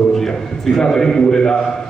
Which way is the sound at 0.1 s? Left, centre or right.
Centre.